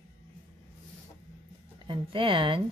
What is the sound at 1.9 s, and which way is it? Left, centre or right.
Speech, centre.